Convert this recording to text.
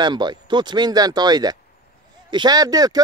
Nem baj. Tudsz mindent, ajde. És erdő.